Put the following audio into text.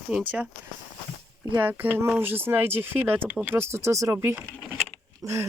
Zdjęcia. Jak mąż znajdzie chwilę, to po prostu to zrobi.